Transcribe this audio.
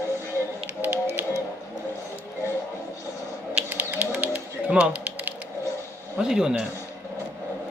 Come on. Why's he doing that?